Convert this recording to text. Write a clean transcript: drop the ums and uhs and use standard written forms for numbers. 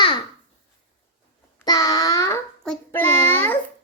ത പ്ലസ്.